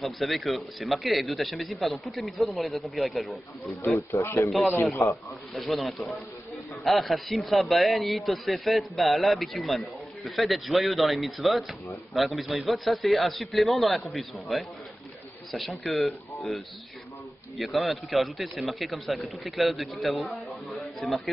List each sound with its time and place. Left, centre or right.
0.0 s a man's voice: centre
4.1 s speech: left
5.1 s a man's voice: centre